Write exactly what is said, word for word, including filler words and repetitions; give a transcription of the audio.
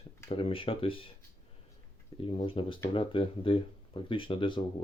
Переміщатись і можна виставляти де, практично де завгодно.